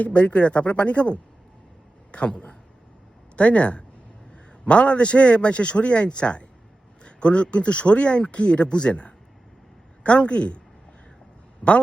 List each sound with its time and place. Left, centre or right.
0.1 s a man's voice: left
3.3 s a man's voice: left
10.2 s a man's voice: left
11.6 s speech: left